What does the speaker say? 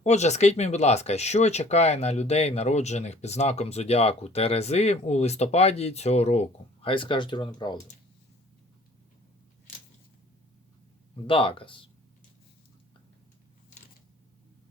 Отже, скажіть мені, будь ласка, що чекає на людей, народжених під знаком зодіаку Терези у листопаді цього року? Хай скажуть руни правду. Дагас.